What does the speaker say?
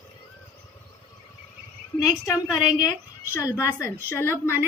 Next हम करेंगे शलभासन। शलभ माने